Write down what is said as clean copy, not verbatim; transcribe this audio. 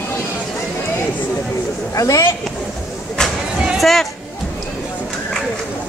Uli. Sir.